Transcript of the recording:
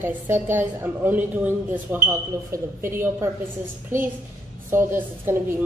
Like I said, guys, I'm only doing this with hot glue for the video purposes. Please, so this is going to be